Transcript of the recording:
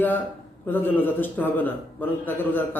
রোজার জন্য যথেষ্ট হবে না, বরং তাকে রোজার।